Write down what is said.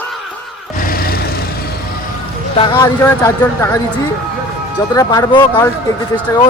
টাকা দিয়েছি, আমরা চারজন টাকা দিয়েছি, যতটা পারবো কাল দেখতে চেষ্টা করবো।